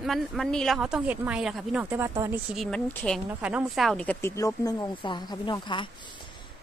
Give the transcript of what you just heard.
มันนี่แล้วเฮาต้องเฮ็ดใหม่แล้วค่ะพี่น้อง แต่ว่าตอนนี้ขี้ดินมันแข็งแล้วค่ะเนาะ มื้อเช้านี่ก็ติดลบ 1 องศาค่ะพี่น้องค่ะ